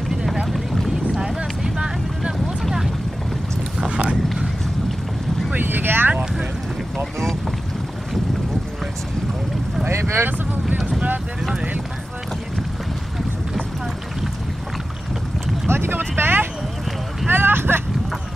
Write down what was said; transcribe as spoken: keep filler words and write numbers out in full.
Vi da i hvert fald ikke lige sejler os hele vejen med den der motor der. Nej. Det må I gerne. Kom nu. Ellers så må vi jo spørge dem, om vi ikke må få et lift. Og de kommer tilbage. Hallo!